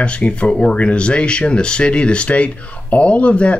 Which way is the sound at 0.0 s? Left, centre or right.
Left.